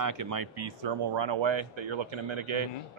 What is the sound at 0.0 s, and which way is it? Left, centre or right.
Speech, right.